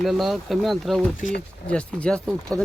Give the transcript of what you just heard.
आपल्याला कमी अंतरावरती जास्तीत जास्त उत्पादन.